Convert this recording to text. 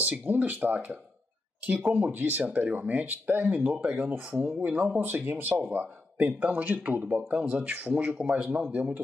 Segunda estáquia, que, como disse anteriormente, terminou pegando fungo e não conseguimos salvar. Tentamos de tudo, botamos antifúngico, mas não deu muito